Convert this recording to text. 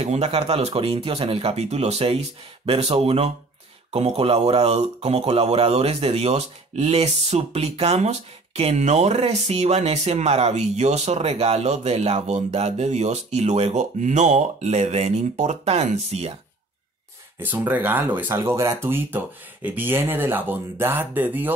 Segunda carta a los Corintios, en el capítulo 6, verso 1, como colaboradores de Dios, les suplicamos que no reciban ese maravilloso regalo de la bondad de Dios y luego no le den importancia. Es un regalo, es algo gratuito, viene de la bondad de Dios.